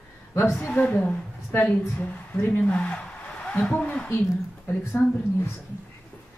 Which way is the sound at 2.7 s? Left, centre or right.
Centre.